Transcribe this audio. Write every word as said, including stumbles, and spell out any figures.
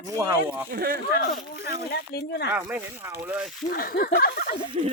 งูเห่าเหรอ งูเห่าแลบลิ้นอยู่น่ะ อ้าวไม่เห็นเห่าเลย